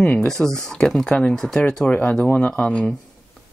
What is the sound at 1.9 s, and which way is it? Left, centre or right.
Speech, left.